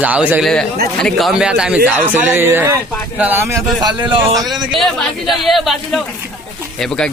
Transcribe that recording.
जाऊ सगळे आणि कम आता आम्ही जाऊ सगळे. तर आम्ही आता चाललेलो आहोत. हे बघा.